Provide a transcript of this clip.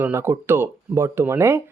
করত। বর্তমানে।